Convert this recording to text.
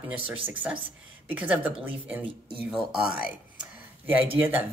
Happiness or success because of the belief in the evil eye. The idea that